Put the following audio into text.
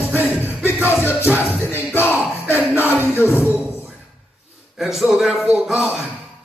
Things because you're trusting in God and not in your sword. And so therefore God